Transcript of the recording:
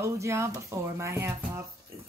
Told y'all before, my half off is